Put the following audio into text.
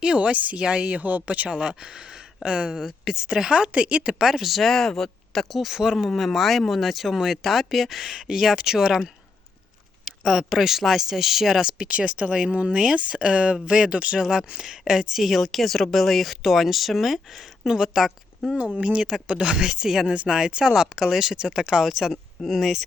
І ось я його почала підстригати, і тепер вже от таку форму ми маємо на цьому етапі. Я вчора пройшлася ще раз, підчистила йому низ, видовжила ці гілки, зробила їх тоншими. Ну, от так, ну, мені так подобається, я не знаю. Ця лапка лишиться така оця низька.